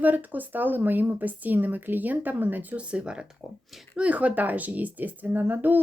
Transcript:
Сыворотку, стали моїми постійними клієнтами на цю сыворотку. Ну і хватає ж, естественно, надолго.